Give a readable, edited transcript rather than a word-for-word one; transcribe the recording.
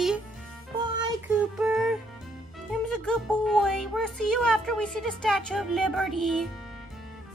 Bye, Cooper. Him's a good boy. We'll see you after we see the Statue of Liberty.